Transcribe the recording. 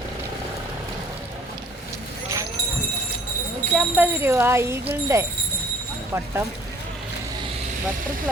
150 രൂപ ഈഗിളിന്റെ പട്ടം. ബട്ടർഫ്ലൈ.